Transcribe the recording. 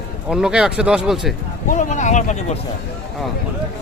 অন্য কেউ 110 বলছে? কোনো মানে আমার পার্টি বলছে। ও।